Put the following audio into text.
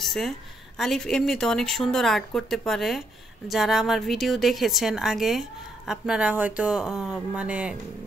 আলিফ এমনিতে অনেক সুন্দর আর্ট করতে পারে। যারা আমার ভিডিও দেখেছেন আগে, আপনারা হয়তো মানে।